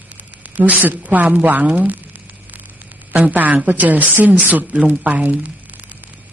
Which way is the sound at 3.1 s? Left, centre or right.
Right.